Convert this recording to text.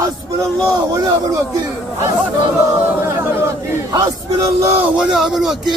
حسبنا الله ونعم الوكيل. حسبنا الله ونعم الوكيل. حسبنا الله ونعم الوكيل.